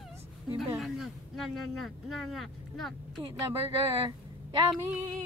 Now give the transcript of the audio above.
No, no, no, no, no, no, no. Eat the burger. Yummy!